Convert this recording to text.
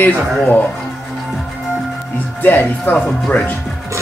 Gears of War. He's dead. He fell off a bridge.